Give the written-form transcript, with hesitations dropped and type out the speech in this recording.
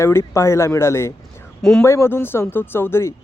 यावेळी पाहायला मिळाले. मुंबईमधून संतोष चौधरी.